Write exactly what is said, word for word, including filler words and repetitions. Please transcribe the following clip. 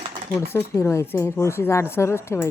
थोडंसंच फिरवायचं आहे, थोडीशी जाडसरच ठेवायची.